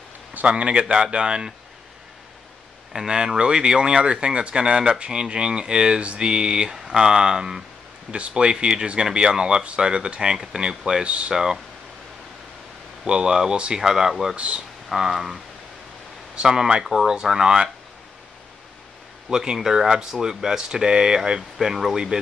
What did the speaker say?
So I'm going to get that done. And then really the only other thing that's going to end up changing is the Displayfuge is going to be on the left side of the tank at the new place, so we'll see how that looks. Some of my corals are not looking their absolute best today. I've been really busy.